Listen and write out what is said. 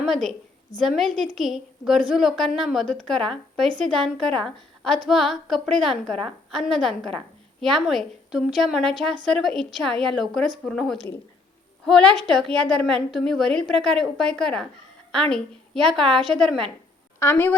यामध्ये जमेल तितकी गरजू लोकांना मदत करा, पैसे दान करा अथवा कपडे दान करा, अन्नदान करा. यामुळे तुमच्या मनाच्या सर्व इच्छा या लवकरच पूर्ण होतील. होलाष्टक या दरम्यान तुम्ही वरील प्रकारे उपाय करा आणि या काळाच्या दरम्यान आम्ही.